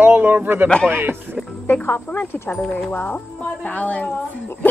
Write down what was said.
All over the place. They complement each other very well. Balance.